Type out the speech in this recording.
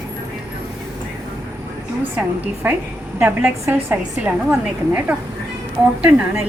275, XXL സൈസിലാണ് വന്നേക്കുന്നത് കേട്ടോ. കോട്ടൺ ആണ്.